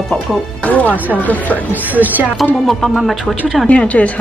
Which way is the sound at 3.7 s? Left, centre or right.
Left.